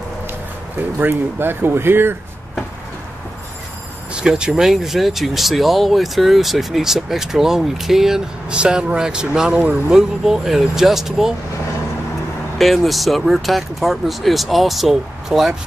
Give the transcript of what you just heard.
Okay, bring you back over here. It's got your mangers in it. You can see all the way through, so if you need something extra long, you can. Saddle racks are not only removable and adjustable, and this rear tack compartment is also collapsible.